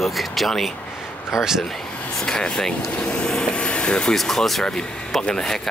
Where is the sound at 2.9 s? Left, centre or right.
Left.